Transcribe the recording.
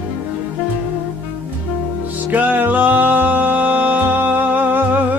Skylark.